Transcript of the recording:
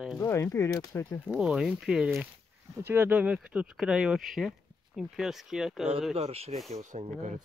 Да, империя, кстати. О, империя. У тебя домик тут в крае вообще имперский, оказывается. Надо туда расширять его, Сань, мне кажется.